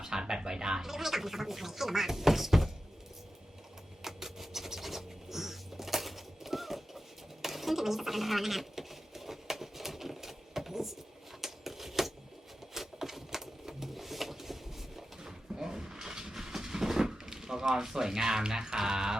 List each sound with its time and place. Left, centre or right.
0.0 s speech: centre
4.0 s music: centre
7.4 s a sound: centre
15.2 s train: centre